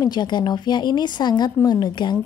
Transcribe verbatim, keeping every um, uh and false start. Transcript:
Menjaga Novia ini sangat menegangkan.